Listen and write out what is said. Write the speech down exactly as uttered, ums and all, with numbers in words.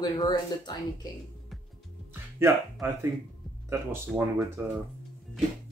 With her and the Tiny King. Yeah, I think that was the one with uh,